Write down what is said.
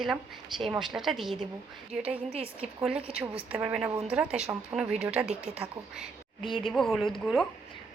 সেই মশলাটা দিয়ে দেবো। ভিডিওটা কিন্তু স্কিপ করলে কিছু বুঝতে পারবে না বন্ধুরা, তাই সম্পূর্ণ ভিডিওটা দেখতে থাকো। দিয়ে দেবো হলুদ গুঁড়ো।